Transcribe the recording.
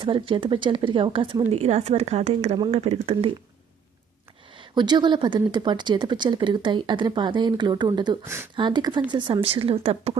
వారికి జీతభత్యాలు పెరిగే అవకాశం ఉంది. ఈ రాశి వారికి ఆదాయం క్రమంగా పెరుగుతుంది. ఉద్యోగుల పదోన్నతితో పాటు జీతభత్యాలు పెరుగుతాయి. అదనపు ఆదాయానికి లోటు ఉండదు. ఆర్థిక సమస్యలు తప్పకుండా.